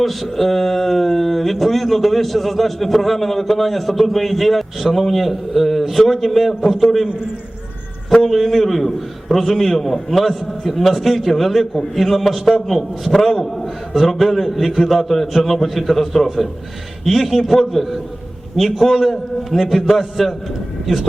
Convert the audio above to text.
Тож, відповідно до вище зазначеної програми на виконання статутної діяльності, шановні, сьогодні ми повторюємо, повною мірою розуміємо, наскільки велику і масштабну справу зробили ліквідатори Чорнобильської катастрофи. Їхній подвиг ніколи не піддасться історії.